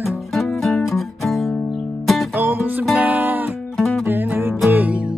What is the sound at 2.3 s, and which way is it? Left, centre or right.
Music, right.